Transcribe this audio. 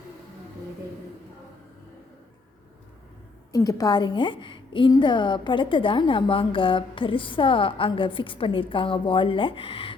இங்கே பாருங்கள், இந்த படத்தை தான் நம்ம அங்கே பெருசாக அங்கே ஃபிக்ஸ் பண்ணியிருக்காங்க வாலில்.